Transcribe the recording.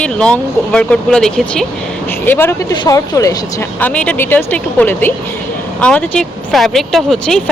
Long ওভারকোটগুলো দেখেছি, এবারও কিন্তু শর্ট চলে এসেছে। আমি এটা ডিটেলসটা একটু বলে দিই। আমাদের যে ফ্যাব্রিকটা হচ্ছে, এই